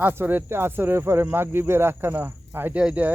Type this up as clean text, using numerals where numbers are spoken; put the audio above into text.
আসরের পরে মাগরিবের আখানা হাইটে হাইটে।